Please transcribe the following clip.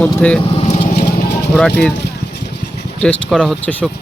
মধ্যে ঘোড়াটির টেস্ট করা হচ্ছে।